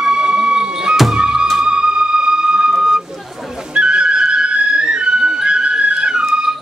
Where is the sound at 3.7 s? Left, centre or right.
Right.